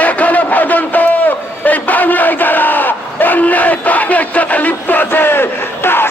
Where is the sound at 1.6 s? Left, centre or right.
Left.